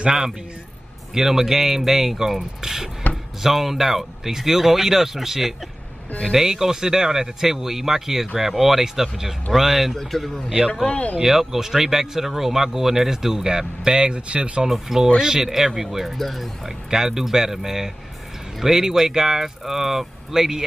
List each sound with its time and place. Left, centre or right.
1.1 s speech: centre
9.9 s speech: centre
10.9 s speech: left
11.1 s speech: centre; by 14.7 s right
14.7 s speech: centre
16.6 s speech: centre